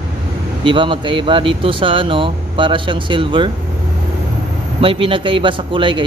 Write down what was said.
Di ba magkaiba dito sa ano, para siyang silver. May pinagkaiba sa kulay, guys.